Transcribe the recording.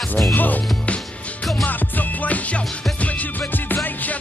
Come out to play, yo. It's bitchy, bitchy day.